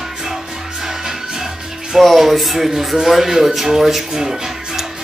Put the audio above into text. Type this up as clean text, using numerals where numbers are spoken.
Паула сегодня завалила чувачку.